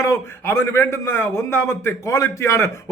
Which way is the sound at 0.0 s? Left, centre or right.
Left.